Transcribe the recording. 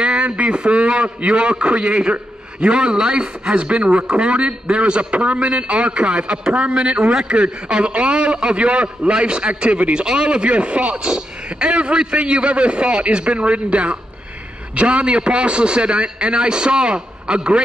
Before your Creator. Your life has been recorded. There is a permanent archive, a permanent record of all of your life's activities, all of your thoughts. Everything you've ever thought has been written down. John the Apostle said, and I saw a great